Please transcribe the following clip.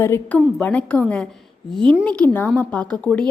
அனைவருக்கும் வணக்கங்க. இன்னைக்கு நாம பார்க்கக்கூடிய